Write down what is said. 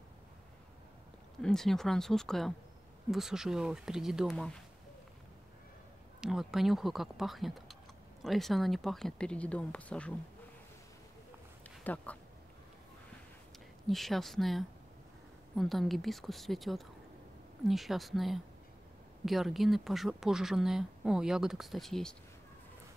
Если не французская, высажу ее впереди дома. Вот, понюхаю, как пахнет. А если она не пахнет, впереди дома посажу. Так. Несчастные. Вон там гибискус цветет. Несчастные георгины пожранные. О, ягоды, кстати, есть.